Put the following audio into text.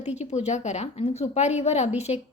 पूजा करा आणि सुपारीवर अभिषेक.